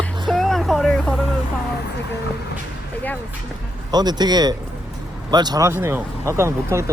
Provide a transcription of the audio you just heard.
조용한 거리를 걸으면서 지금 얘기하고 있습니다. 아, 근데 되게 말 잘하시네요. 아까는 못하겠다.